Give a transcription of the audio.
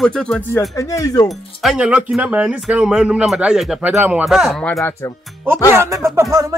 Wɔkyɛ 20 years ɛnyɛ easy o. Ɛnyɛ lucky na maa ni sika no maa num na ma da ayɛ agyapade ama wa bɛka mo ada atɛm. Obi a me papa no.